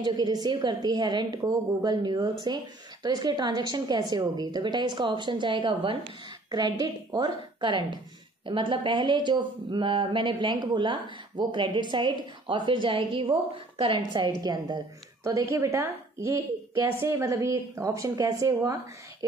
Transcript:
जो कि रिसीव करती है रेंट को गूगल न्यूयॉर्क से, तो इसकी ट्रांजैक्शन कैसे होगी? तो बेटा इसका ऑप्शन जाएगा 1, क्रेडिट और करंट। मतलब पहले जो मैंने ब्लैंक बोला वो क्रेडिट साइड और फिर जाएगी वो करंट साइड के अंदर। तो देखिए बेटा ये कैसे, मतलब ये ऑप्शन कैसे हुआ।